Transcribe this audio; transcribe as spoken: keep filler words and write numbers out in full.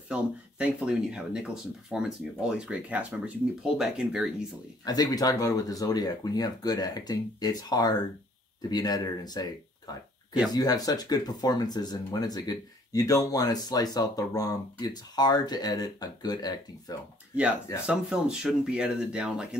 Film. Thankfully, when you have a Nicholson performance and you have all these great cast members, you can get pulled back in very easily. I think we talked about it with the Zodiac. When you have good acting, it's hard to be an editor and say, cut. Because Yeah. you have such good performances, and when it's a good, you don't want to slice out the wrong. It's hard to edit a good acting film. Yeah. Yeah, some films shouldn't be edited down. Like in